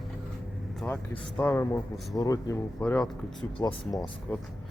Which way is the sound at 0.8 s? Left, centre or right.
Centre.